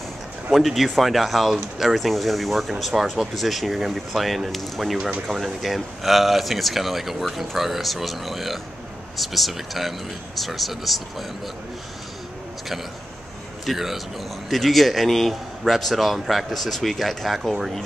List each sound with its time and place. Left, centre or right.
0.5 s speech: centre
13.7 s speech: centre